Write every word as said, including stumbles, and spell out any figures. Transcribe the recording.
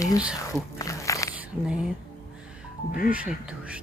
Захоплюватися нею дуже й дуже.